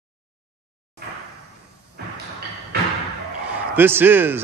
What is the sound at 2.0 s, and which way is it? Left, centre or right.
Thump, right.